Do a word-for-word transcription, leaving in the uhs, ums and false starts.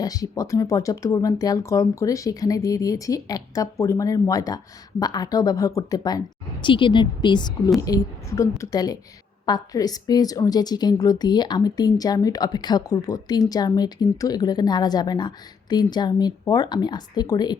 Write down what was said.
আসি। প্রথমে পর্যাপ্ত পরিমাণ তেল গরম করে সেখানে দিয়ে দিয়েছি এক কাপ পরিমাণের ময়দা বা আটাও ব্যবহার করতে পারেন। চিকেনের পিসগুলো এই ফুটন্ত তেলে পাত্রের স্পেস অনুযায়ী চিকেনগুলো দিয়ে আমি তিন চার মিনিট অপেক্ষা করব। তিন চার মিনিট কিন্তু এগুলোকে নাড়া যাবে না। তিন চার মিনিট পর আমি আস্তে করে।